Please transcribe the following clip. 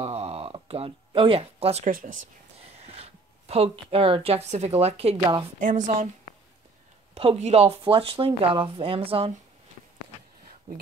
Oh, God. Oh, yeah, Last Christmas. Jack Pacific Elekid got off of Amazon. Pokédoll Fletchling got off of Amazon. We